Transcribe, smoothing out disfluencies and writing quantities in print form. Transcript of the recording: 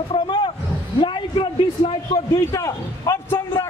Like र डिसलाइकको दुईटा option.